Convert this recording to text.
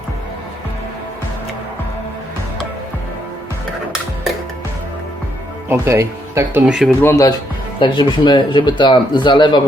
Ok, tak to musi wyglądać, tak żeby ta zalewa